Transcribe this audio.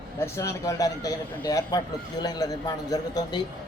దర్శనానికి వెళ్ళడానికి తగినటువంటి ఏర్పాట్లు, క్యూ లైన్ల నిర్మాణం జరుగుతోంది.